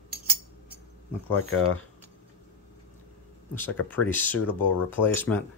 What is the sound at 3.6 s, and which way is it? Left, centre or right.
Speech, centre.